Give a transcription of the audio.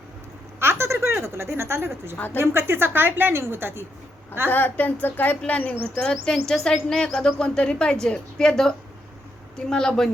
आता तरी कळलं का तुला, ध्यानात आलं का तुझ्या नेमकं तिचा काय प्लॅनिंग होता ती? आता त्यांचं काय प्लॅनिंग होतं, त्यांच्या साईडनं एखादं कोणतरी पाहिजे पेद, ती मला बन.